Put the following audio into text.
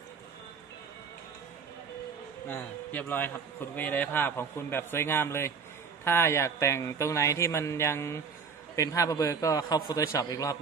เรียบร้อยครับ คุณก็จะได้ภาพของคุณแบบสวยงามเลย ถ้าอยากแต่งตรงไหนที่มันยังเป็นภาพเบลอๆก็เข้า Photoshop อีกรอบ